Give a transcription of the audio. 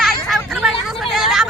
5 సంవత్సరం చూసుకుంటే.